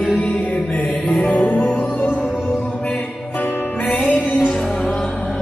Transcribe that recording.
मेरी रूह में मेरी जान।